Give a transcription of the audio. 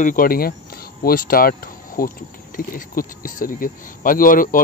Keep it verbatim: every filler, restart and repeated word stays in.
Recording है वो start हो चुकी है, ठीक है, कुछ इस तरीके। बाकी और, और।